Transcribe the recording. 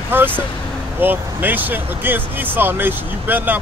Person or nation against Esau nation. You better not.